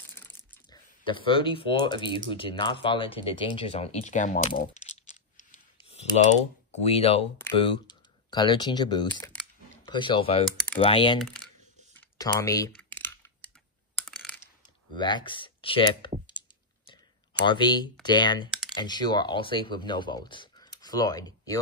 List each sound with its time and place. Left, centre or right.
0.7 s speech: centre
9.8 s speech: centre
11.1 s speech: centre
12.2 s typing: centre
13.9 s computer keyboard: centre
15.0 s speech: centre
16.8 s a sound: centre
18.0 s speech: centre
18.5 s computer keyboard: centre
18.8 s speech: centre